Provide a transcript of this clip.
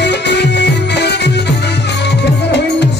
বেজার হইন না।